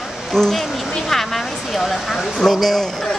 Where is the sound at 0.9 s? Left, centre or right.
Centre.